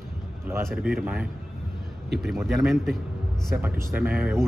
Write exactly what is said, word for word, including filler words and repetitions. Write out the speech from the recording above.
No le va a servir, mae. Y primordialmente, sepa que usted me debe una.